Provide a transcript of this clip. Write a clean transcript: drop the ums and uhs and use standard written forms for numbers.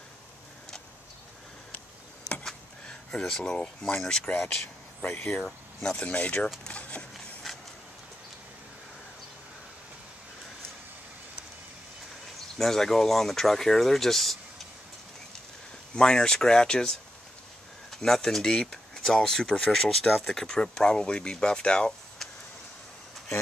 There's just a little minor scratch right here, nothing major. Then as I go along the truck here, there's just minor scratches, nothing deep. It's all superficial stuff that could probably be buffed out.